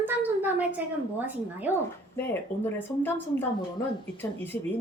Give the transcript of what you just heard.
솜담솜담할 책은 무엇인가요? 네, 오늘의 솜담솜담으로는 2022